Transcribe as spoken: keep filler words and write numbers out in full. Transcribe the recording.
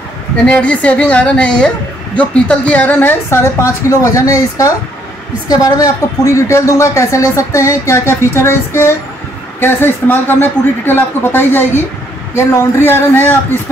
Energy saving iron है ये, जो पीतल की आयरन है, साढ़े पाँच किलो वजन है इसका। इसके बारे में आपको पूरी डिटेल दूंगा, कैसे ले सकते हैं, क्या क्या फीचर है इसके, कैसे इस्तेमाल करना है, पूरी डिटेल आपको बताई जाएगी। ये लॉन्ड्री आयरन है, आप इस।